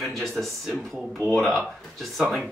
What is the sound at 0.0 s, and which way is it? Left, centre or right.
Speech, centre.